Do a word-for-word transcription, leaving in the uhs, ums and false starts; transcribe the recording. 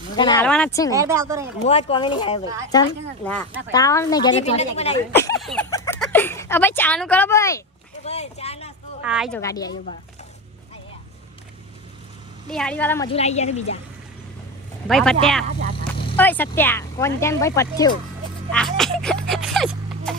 તને હાલવાના જ છે ને. ભાઈ આવતો રહે. હું આજ કોમે નહીં આવ્યો ભાઈ. ચાલ. ના. તાવાનું નહીં ઘરે. આ ભાઈ ચાનું કરો ભાઈ. ભાઈ ચા નાસ્તો. આ આઈ જો ગાડી આવી બા. દિહાડી વાળા મજૂર આવી ગયા છે બીજા. ભાઈ ફત્યા, ઓય સત્યા કોણ તેમ ભાઈ પથ્યું.